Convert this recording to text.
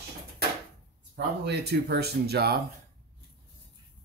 It's probably a two-person job.